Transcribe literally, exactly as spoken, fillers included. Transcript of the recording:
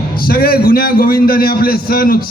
सगळे गुन्ह्या गोविंदाने आपले सण उत्सव.